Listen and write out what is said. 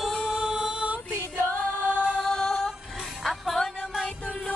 Cupido, ako na may tulong.